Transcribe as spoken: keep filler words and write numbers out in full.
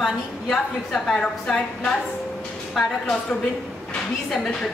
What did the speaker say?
पानी या फ्लूक्सापायरोक्साइड प्लस पायराक्लोस्ट्रोबिन बीस एम एल।